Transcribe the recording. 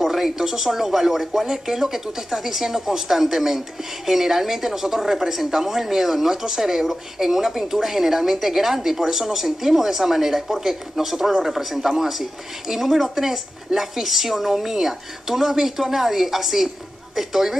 Correcto, esos son los valores. ¿Qué es lo que tú te estás diciendo constantemente? Generalmente nosotros representamos el miedo en nuestro cerebro en una pintura generalmente grande y por eso nos sentimos de esa manera, es porque nosotros lo representamos así. Y número tres, la fisionomía. Tú no has visto a nadie así, estoy